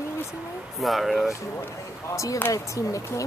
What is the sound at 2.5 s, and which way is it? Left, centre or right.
Speech, left.